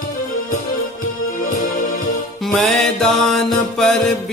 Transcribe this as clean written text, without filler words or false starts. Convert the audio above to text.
मैदान पर।